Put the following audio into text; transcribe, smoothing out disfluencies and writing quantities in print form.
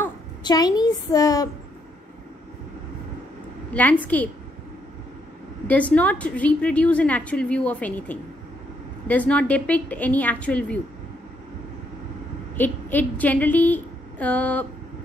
Chinese landscape does not reproduce an actual view of anything, does not depict any actual view. It generally